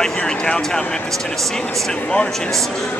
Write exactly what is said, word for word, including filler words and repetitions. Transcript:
Right here in downtown Memphis, Tennessee. It's the largest